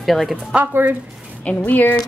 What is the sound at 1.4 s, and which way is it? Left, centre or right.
Speech, left.